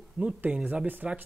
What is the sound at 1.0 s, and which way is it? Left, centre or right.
Speech, right.